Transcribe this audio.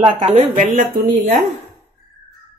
நல்லா வெள்ளை துணியில்.